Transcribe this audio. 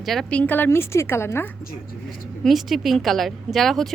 যারা pink colour, মিষ্টি colour না, মিষ্টি পিঙ্ক কালার, যারা হচ্ছে।